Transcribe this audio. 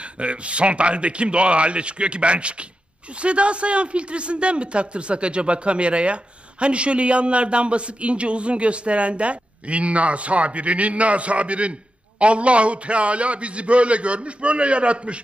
Son tahlilde kim doğal halde çıkıyor ki ben çıkayım? Şu Seda Sayan filtresinden mi taktırsak acaba kameraya? Hani şöyle yanlardan basık ince uzun gösterenden. İnna sabirin, inna sabirin. Allahu Teala bizi böyle görmüş, böyle yaratmış.